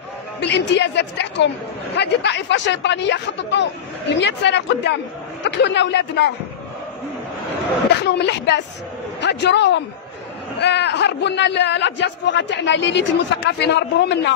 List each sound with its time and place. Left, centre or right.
0.4 s a man's voice: left
8.0 s a man's voice: left